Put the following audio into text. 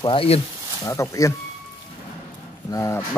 Khóa yên, khóa cọc yên là.